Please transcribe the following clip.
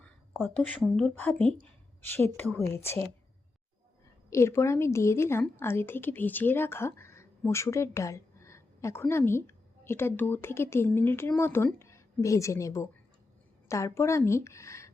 কত সুন্দরভাবে সেদ্ধ হয়েছে। এরপর আমি দিয়ে দিলাম আগে থেকে ভিজিয়ে রাখা মসুরের ডাল। এখন আমি এটা 2 থেকে 3 মিনিটের মতন ভেজে নেব। তারপর আমি